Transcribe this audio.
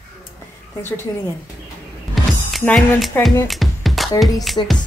Thanks for tuning in. 9 months pregnant, 36